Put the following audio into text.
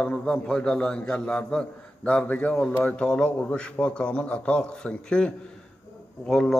Foydalanganlarni dardiga Alloh taolo o'zi shifo komil ato qilsinki.